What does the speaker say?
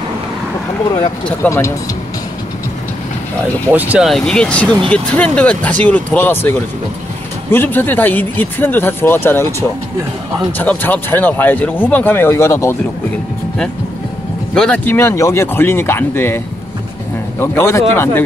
밥 먹으러 약속. 잠깐만요. 아, 이거 멋있잖아. 이게 지금 이게 트렌드가 다시 이걸로 돌아갔어요, 이거를 지금. 요즘 차들이 다 이 트렌드로 다시 돌아갔잖아요. 그쵸? 아, 작업 잘 해놔 봐야지. 그리고 후방 카메라 여기다 넣어드렸고, 이게. 예? 여기다 끼면 여기에 걸리니까 안 돼. 예, 여기다 끼면 안 돼.